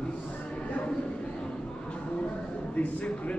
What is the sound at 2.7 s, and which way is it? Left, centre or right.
Speech, left.